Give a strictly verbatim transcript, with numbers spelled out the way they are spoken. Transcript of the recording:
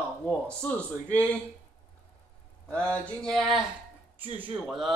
我是水军。呃，今天继续我的。